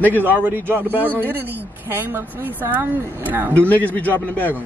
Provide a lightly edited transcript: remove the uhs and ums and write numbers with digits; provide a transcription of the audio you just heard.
Niggas already dropped the bag on you? You literally came up to me, so I'm, you know. Do niggas be dropping the bag on you?